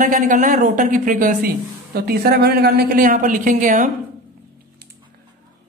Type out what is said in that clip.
क्या निकालना है, रोटर की फ्रीक्वेंसी। तो तीसरा वैल्यू निकालने के लिए यहाँ पर लिखेंगे हम।